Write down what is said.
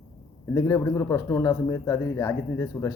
എന്തെങ്കിലും എവിടെയെങ്കിലും ഒരു പ്രശ്നം ഉണ്ടാകുന്ന സമയത്ത് അത് രാജ്യത്തിന്റെ സുരക്ഷ.